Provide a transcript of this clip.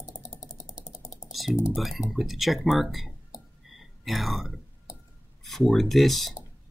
Zoom button with the check mark. Now for this